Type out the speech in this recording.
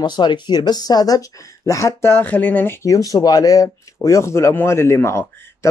مصاري كثير بس ساذج لحتى خلينا نحكي ينصبوا عليه وياخذوا الأموال اللي معه.